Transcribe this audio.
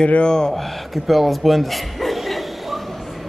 Geriau, kaip Elas Bandis.